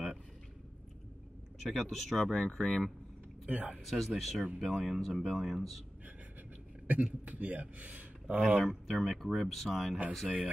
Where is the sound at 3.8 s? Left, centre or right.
Centre.